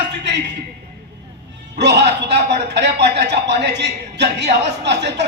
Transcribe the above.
परिस्थिती इथली. रोहा, सुधागड, खरेपाट्याच्या पाण्याची जर ही अवस्था असेल तर.